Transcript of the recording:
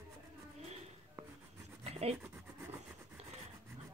Ok.